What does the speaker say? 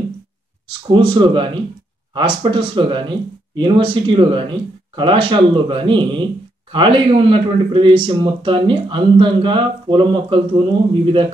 స్కూల్స్లో కానీ, హాస్పిటల్స్లో కానీ, యూనివర్సిటీలో కానీ, కళాశాలలో కానీ ఖాళీగా ఉన్నటువంటి ప్రదేశం మొత్తాన్ని అందంగా పూల మొక్కలతోనూ వివిధ.